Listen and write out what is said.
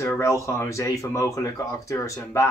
Er wel gewoon 7 mogelijke acteurs een baan.